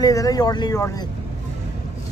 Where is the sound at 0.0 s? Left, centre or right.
Centre.